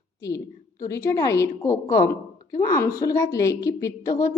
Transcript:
3. तुरीच्या डाळीत कोकम किंवा आमसूल घातले की पित्त होत.